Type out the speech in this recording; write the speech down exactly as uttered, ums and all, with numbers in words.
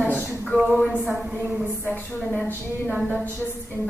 I should go in something with sexual energy, and I'm not just in.